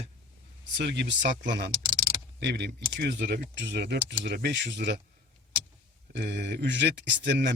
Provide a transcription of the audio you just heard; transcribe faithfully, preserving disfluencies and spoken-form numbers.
Sır gibi saklanan, ne bileyim iki yüz lira, üç yüz lira, dört yüz lira, beş yüz lira e, ücret istenilen.